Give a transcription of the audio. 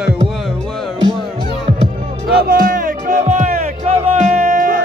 ¿Cómo es? ¿Cómo es? ¿Cómo es?